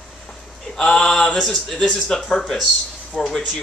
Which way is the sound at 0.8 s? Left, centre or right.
Centre.